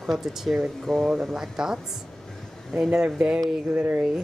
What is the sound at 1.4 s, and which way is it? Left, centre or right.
Speech, centre.